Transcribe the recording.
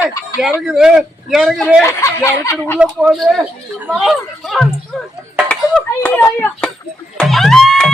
இறங்குது இறங்குது இறக்குது, உள்ள போகுது. ஐயோ.